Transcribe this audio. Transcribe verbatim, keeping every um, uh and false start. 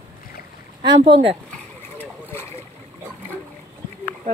ஆ போங்க.